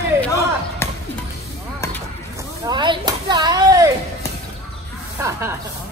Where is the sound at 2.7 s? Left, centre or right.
Centre.